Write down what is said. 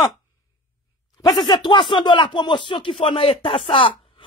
Paske se 300 dola pwomosyon ki fè w nan eta sa.